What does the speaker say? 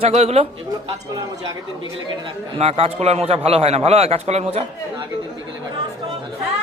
গো এগুলো? এগুলো কাঁচকলার মোচা, আগের দিন বিকেলে কেটে রাখতে। না, কাঁচকলার মোচা ভালো হয় না। ভালো হয় কাঁচকলার মোচা? আগের দিন বিকেলে কাটতে।